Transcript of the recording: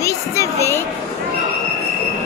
Wist de week.